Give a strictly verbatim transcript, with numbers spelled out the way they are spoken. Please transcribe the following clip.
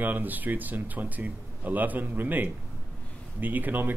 Out in the streets in twenty eleven remain. The economic